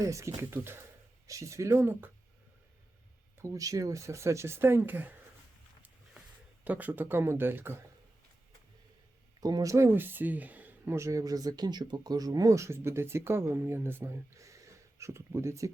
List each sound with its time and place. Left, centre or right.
0.0 s speech: right
0.5 s speech: right
3.3 s speech: right
6.7 s speech: right
9.4 s speech: right
9.7 s speech: right
10.9 s speech: right